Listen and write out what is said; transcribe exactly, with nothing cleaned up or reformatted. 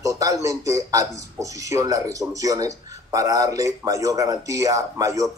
Totalmente a disposición las resoluciones para darle mayor garantía, mayor